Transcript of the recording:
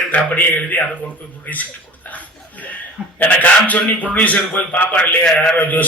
அப்படியே எழுதி அதை கொண்டு போய் ப்ரொடியூசர் கொடுத்தான். எனக்கு காமிச்சொன்னி ப்ரொடியூசர் போய் பாப்பார் இல்லையா, யாரோ.